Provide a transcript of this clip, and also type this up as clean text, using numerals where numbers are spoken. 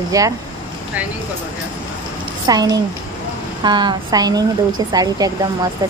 1000। Shining colour. Shining, ହଁ, shining ଦଉଛେ ଶାଢ଼ୀଟା, ଏକଦମ ମସ୍ତ।